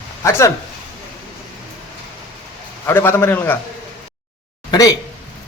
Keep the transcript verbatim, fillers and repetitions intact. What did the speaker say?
Action. அப்படியே பார்த்த மாதிரி இல்லைங்க. ரெடி.